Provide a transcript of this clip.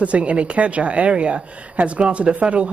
Sitting in Ikeja area has granted a federal